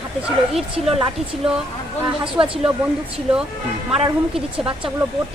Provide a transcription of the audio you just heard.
হাতে ছিল ইট ছিল, লাঠি ছিল, হাসুয়া ছিল, বন্দুক ছিল, মারার হুমকি দিচ্ছে। বাচ্চাগুলো পড়তে।